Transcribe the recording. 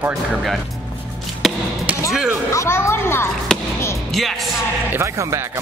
Parking curb guy. Dude! Why wouldn't I? Yes! If I come back, I'm